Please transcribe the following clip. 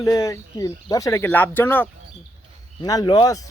কি ব্যবসাটা কি লাভজনক না লস?